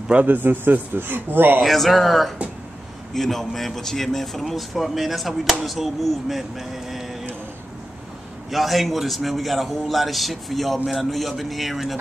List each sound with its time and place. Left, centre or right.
0.3 s a man's voice: right
1.6 s speech: centre
8.5 s speech: centre